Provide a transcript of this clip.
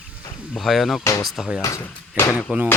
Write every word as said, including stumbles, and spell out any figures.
ভয়ানক অবস্থা হয়ে আছে। এখানে কোনো।